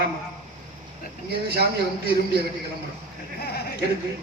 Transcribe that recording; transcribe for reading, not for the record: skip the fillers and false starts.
ஆமா. இங்கிருந்து சாமியை கும்பிட்டு இரும்பியை கட்டி கிளம்புறோம். எதுக்கு?